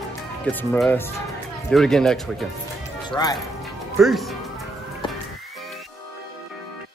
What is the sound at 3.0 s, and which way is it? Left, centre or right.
Speech, centre.